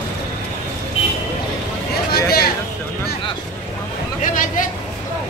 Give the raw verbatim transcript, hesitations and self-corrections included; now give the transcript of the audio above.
একাই যাচ্ছে না?